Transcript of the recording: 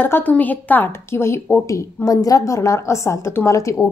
जर का तुम्ही हे ताट किंवा ही ओटी मंदिरात भरणार असाल तर तुम्हाला ती